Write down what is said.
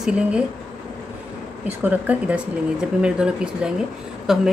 सिलेंगे, इसको रखकर इधर सिलेंगे। जब भी मेरे दोनों पीस हो जाएंगे तो हमें।